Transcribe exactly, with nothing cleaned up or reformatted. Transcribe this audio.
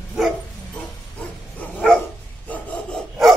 (no speech)